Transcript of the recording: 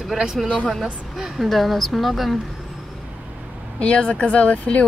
Собирать много нас. Да, нас много. Я заказала филе.